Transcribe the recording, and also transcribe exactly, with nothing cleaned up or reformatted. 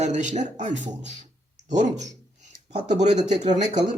Kardeşler alfa olur. Doğru mudur? Hatta buraya da tekrar ne kalır?